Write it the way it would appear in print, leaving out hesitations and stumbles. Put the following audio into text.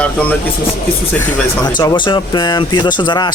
তার জন্য কিছু কিছু স্যাক্রিফাইস হবে। আচ্ছা, অবশ্যই প্রিয় দর্শক যারা।